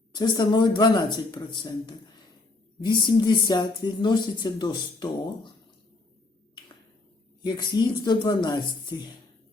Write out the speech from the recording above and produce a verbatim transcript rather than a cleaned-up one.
Це становить дванадцять відсотків. вісімдесят відноситься до ста, як х до дванадцяти.